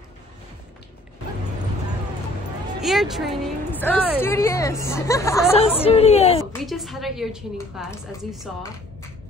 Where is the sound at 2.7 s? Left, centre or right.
Centre.